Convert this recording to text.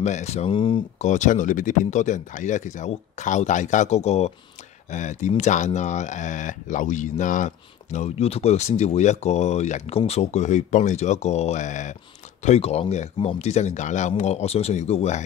咩想個 channel 裏邊啲片多啲人睇咧，其實好靠大家嗰個點讚啊、留言啊，然後 YouTube 嗰度先至會一個人工數據去幫你做一個推廣嘅。咁我唔知真定假啦。咁我相信亦都會係。